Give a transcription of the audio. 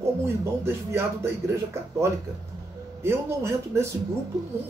Como um irmão desviado da Igreja Católica. Eu não entro nesse grupo nunca.